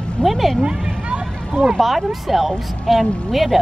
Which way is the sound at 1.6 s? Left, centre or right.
Centre.